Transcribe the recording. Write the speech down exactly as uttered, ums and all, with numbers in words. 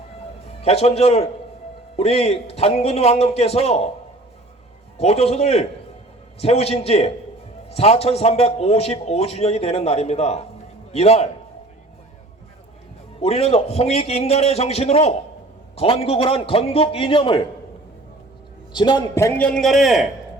개천절 우리 단군 왕금께서 고조선을 세우신 지 사천삼백오십오 주년이 되는 날입니다. 이날 우리는 홍익 인간의 정신으로 건국을 한 건국 이념을 지난 백 년간의